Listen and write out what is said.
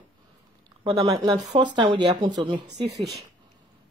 But na the first time wey dey happen to me. See fish.